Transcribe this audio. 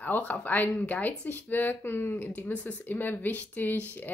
Auch auf einen geizig wirken, dem ist es immer wichtig.